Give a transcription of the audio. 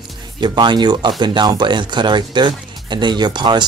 Your volume up and down button cut out right there, and then your power.